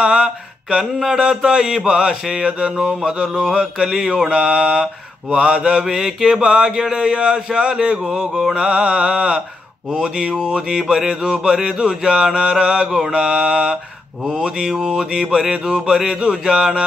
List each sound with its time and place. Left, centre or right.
0.0 s mantra: right
1.1 s speech: right
2.8 s a sound: centre
3.5 s speech: right
5.3 s mantra: right
5.8 s speech: centre
8.0 s a sound: centre
8.5 s mantra: right
10.4 s speech: right